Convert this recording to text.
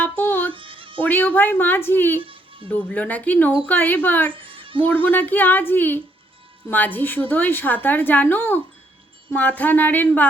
আপদ, ওরে ও ভাই মাঝি, ডুবলো নাকি নৌকা এবার, মরবো নাকি আজই। মাঝি শুধুই সাঁতার জানো? মাথা নাড়েন।